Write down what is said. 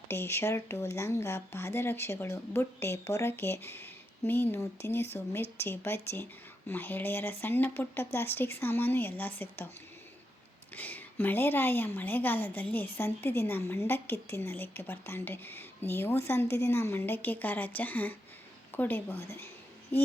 Shirt, ಲಂಗ, ಪಾದರಕ್ಷೆಗಳು, ಬುಟ್ಟಿ, ಪೊರಕೆ, ಮೀನು ತಿನಿಸು, ಮಿರ್ಚಿ ಬಜ್ಜಿ, ಮಹಿಳೆಯರ ಸಣ್ಣ ಪುಟ್ಟ ಪ್ಲಾಸ್ಟಿಕ್ ಸಾಮಾನು ಎಲ್ಲ ಸಿಗ್ತಾವೆ. ಮಳೆರಾಯ ಮಳೆಗಾಲದಲ್ಲಿ ಸಂತಿ ದಿನ ಮಂಡಕ್ಕಿ ತಿನ್ನಲಿಕ್ಕೆ ಬರ್ತಾನ್ರಿ. ನೀವು ಸಂತಿ ದಿನ ಮಂಡಕ್ಕಿ ಖಾರ ಚಹಾ ಕುಡಿಬಹುದು.